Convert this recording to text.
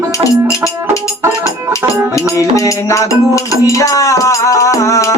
নিলে না খুঁজিয়া।